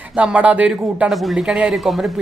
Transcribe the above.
നമ്മുടെ അതേ ഒരു കൂട്ടാണ്. പുള്ളിക്കാണെങ്കിൽ അരിക്കൊമ്പനെ.